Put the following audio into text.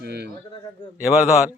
এবার ধর।